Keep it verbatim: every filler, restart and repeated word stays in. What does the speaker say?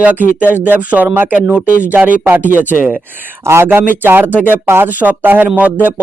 হিতেশ দেব শর্মাকে notice জারি পাঠিয়েছে। আগামী চার থেকে পাঁচ সপ্তাহের মধ্যে।